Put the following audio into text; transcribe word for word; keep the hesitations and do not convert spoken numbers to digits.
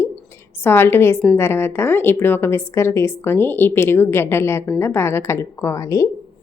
Salt వేసిన తర్వాత ఇప్పుడు ఒక విస్కర్ తీసుకొని ఈ పెరుగు గడ్డ లేకుండా బాగా కలుపుకోవాలి.